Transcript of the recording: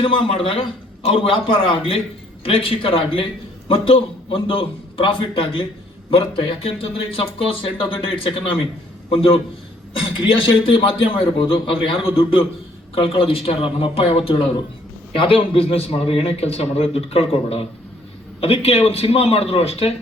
Cinema ಮಾಡಿದಾಗ ಅವ್ರ ವ್ಯಾಪಾರ ಆಗಲಿ, ಪ್ರೇಕ್ಷಕರಾಗಲಿ ಮತ್ತು ಒಂದು ಪ್ರಾಫಿಟ್ ಆಗಲಿ ಬರುತ್ತೆ. ಯಾಕೆಂತಂದ್ರೆ it's of course end of the day it's economy. ಒಂದು ಕ್ರಿಯಾಶೀಲತೆ ಮಾಧ್ಯಮ ಇರ್ಬೋದು, ಆದ್ರೆ ಯಾರಿಗೂ ದುಡ್ಡು ಕಳ್ಕೊಳ್ಳೋದು ಇಷ್ಟ ಇರಲ್ಲ. ನಮ್ಮಪ್ಪ ಯಾವತ್ತು ಹೇಳೋರು, ಯಾವುದೇ ಒಂದು ಬಿಸ್ನೆಸ್ ಮಾಡಿದ್ರೆ, ಏನೇ ಕೆಲಸ ಮಾಡಿದ್ರೆ ದುಡ್ಡು ಕಳ್ಕೊಬೇಡ. ಅದಕ್ಕೆ ಒಂದು ಸಿನಿಮಾ ಮಾಡಿದ್ರು ಅಷ್ಟೇ.